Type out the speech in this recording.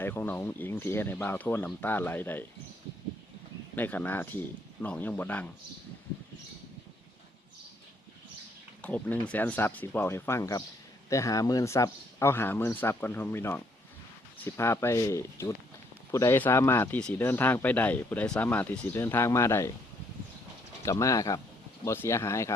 ของน้องอุ๋งอิ๋งที่เฮ็ดให้บ่าวโทนน้ำตาไหลได้ ในขณะที่น้องยังบ่ดัง ครบ 100,000 ซับสิเว้าให้ฟังครับ แต่ 50,000 ซับ เอา 50,000 ซับก่อนครับพี่น้อง สิพาไปจุด ผู้ใดสามารถที่สิเดินทางไปได้ ผู้ใดสามารถที่สิเดินทางมาได้ ก็มาครับ บ่เสียหายครับ